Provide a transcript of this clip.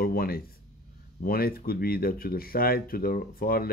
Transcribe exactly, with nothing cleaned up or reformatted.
One eighth. One eighth could be either to the side, to the far left.